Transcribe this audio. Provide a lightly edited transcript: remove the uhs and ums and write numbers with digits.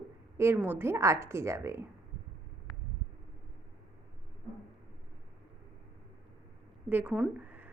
এর মধ্যে আটকে যাবে। দেখুন।